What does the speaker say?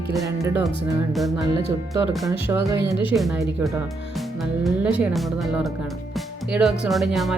രണ്ട് ഡോഗ്സിനെ കണ്ടു. നല്ല ചുട്ടുറക്കാണ്. ഷോ കഴിഞ്ഞിട്ട് ക്ഷീണമായിരിക്കും കേട്ടോ. നല്ല ക്ഷീണം കൊണ്ട് നല്ല ഉറക്കമാണ്. ഈ ഡോഗ്സിനോട് ഞാൻ.